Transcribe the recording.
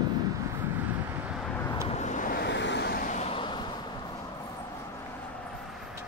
(no speech)